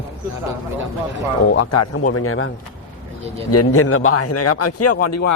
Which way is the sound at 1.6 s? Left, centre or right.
Left.